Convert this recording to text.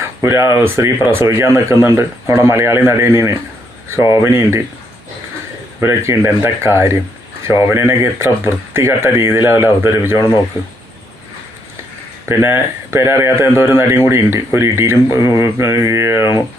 ഒരു സ്ത്രീ പ്രസവിക്കാൻ നിൽക്കുന്നുണ്ട്. നമ്മുടെ മലയാളി നടീന് ശോഭനയുണ്ട്, ഇവരൊക്കെയുണ്ട്. എന്താ കാര്യം? ശോഭനയൊക്കെ എത്ര വൃത്തികെട്ട രീതിയിലാണ് അവതരിപ്പിച്ചോണ്ട് നോക്ക്. പിന്നെ പേരറിയാത്ത എന്തോ ഒരു നടിയും കൂടി ഉണ്ട്. ഒരു ഇടിയിലും.